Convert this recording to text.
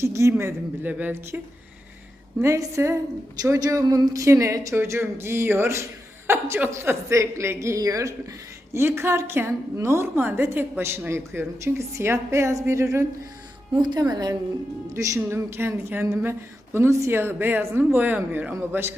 Giymedim bile belki. Neyse, çocuğumunkini çocuğum giyiyor. Çok da zevkle giyiyor. Yıkarken normalde tek başına yıkıyorum. Çünkü siyah beyaz bir ürün. Muhtemelen düşündüm kendi kendime, bunun siyahı beyazını boyamıyor ama başka.